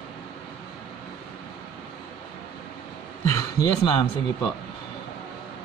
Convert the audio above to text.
Yes, ma'am. Sige po.